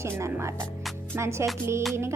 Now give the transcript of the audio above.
అనమాట. మంచిగా క్లీన్గా.